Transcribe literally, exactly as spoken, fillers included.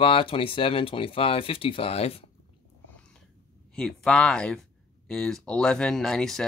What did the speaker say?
five, twenty-seven, twenty-five, fifty-five. Heat five is eleven, ninety-seven.